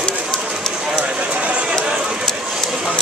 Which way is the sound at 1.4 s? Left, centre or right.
Right.